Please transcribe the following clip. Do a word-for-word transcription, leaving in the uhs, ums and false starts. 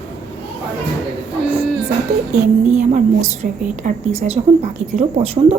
Pizza তো এমনি আমার মোস্ট ফেভারিট, আর পিৎজা যখন বাকিদেরও পছন্দ।